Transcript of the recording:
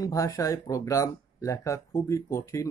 ভাষায় প্রোগ্রাম লেখা খুবই কঠিন।